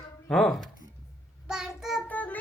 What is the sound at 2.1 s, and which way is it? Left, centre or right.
Music, left.